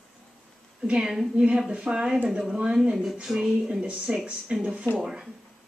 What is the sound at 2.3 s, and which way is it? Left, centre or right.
Speech, centre.